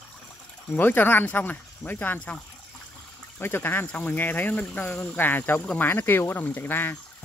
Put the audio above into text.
Mình mới cho nó ăn xong này, mới cho ăn xong, mới cho cá ăn xong mình nghe thấy nó gà trống cái mái nó kêu rồi mình chạy ra.